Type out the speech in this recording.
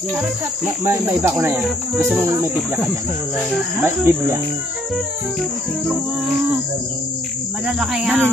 Maiba ko na yan. Gusto mong may Biblia ka dyan? May Biblia. Malalaki nga.